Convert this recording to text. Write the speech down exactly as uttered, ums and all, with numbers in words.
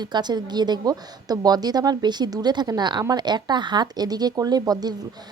কাছে গিয়ে দেখবো। তো বদ্দি তো আমার বেশি দূরে থাকে না, আমার একটা হাত এদিকে করলেই বদ্দির।